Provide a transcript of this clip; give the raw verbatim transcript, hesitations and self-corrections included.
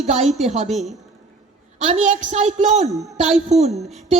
গাইতে হবে। আমি এক সাইক্লোন, টাইফুন।